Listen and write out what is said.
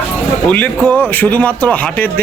উল্লেখ্য, শুধুমাত্র হাটের দিন।